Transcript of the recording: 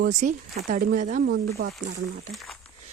పోసి ఆ తడి మీద మందు పోతున్నారు అనమాట.